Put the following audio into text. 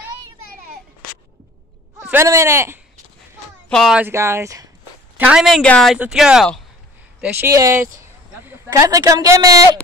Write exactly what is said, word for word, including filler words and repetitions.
It's been a minute. Pause, guys. Time in, guys. Let's go. There she is. Kelsey, come get me.